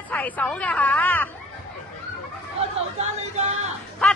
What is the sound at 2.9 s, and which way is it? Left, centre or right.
Music, right.